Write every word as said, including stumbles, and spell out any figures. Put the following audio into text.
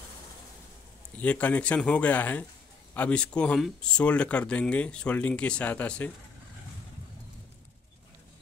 ये कनेक्शन हो गया है। अब इसको हम सोल्ड कर देंगे सोल्डिंग की सहायता से।